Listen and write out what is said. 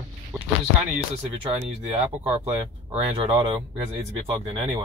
which is kind of useless if you're trying to use the Apple CarPlay or Android Auto because it needs to be plugged in anyway.